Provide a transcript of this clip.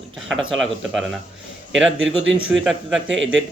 হাঁটাচলা করতে পারে না। এরা দীর্ঘদিন শুয়ে থাকতে থাকতে এদের